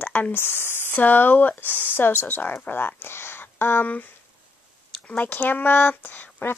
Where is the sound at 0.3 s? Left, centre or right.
Left.